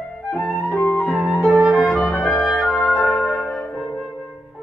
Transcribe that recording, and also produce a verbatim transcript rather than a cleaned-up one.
(no speech)